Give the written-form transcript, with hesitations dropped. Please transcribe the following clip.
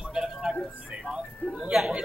Yeah.